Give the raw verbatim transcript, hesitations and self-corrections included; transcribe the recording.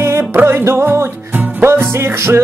Пройдуть по всіх.